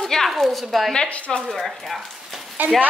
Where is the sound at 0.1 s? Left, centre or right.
Centre.